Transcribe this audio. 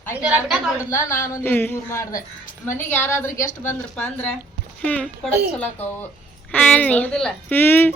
ಆಕಿ ನಾಲ್ಕು ಕೊಡದ್ಲ, ನಾನೊಂದ್ ಮೂರ್ ಮಾಡ್ದೆ. ಮನಿಗ್ ಯಾರಾದ್ರೂ ಗೆಸ್ಟ್ ಬಂದ್ರಪ್ಪ ಅಂದ್ರ ಕೊಡಕ್ ಚಲೋ ಆಕಾವು. ಹೌದಿಲ್ಲ? ಹ್ಮ್.